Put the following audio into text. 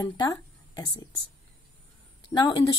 Antacids. Now in the